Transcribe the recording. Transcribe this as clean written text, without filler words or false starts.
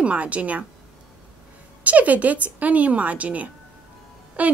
Imaginea. Ce vedeți în imagine? În